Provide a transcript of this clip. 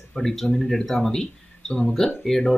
ഇപ്പോൾ ഡിറ്റർമിനന്റ് എടുത്താൽ മതി. സോ നമുക്ക് എ ഡോട്ട്.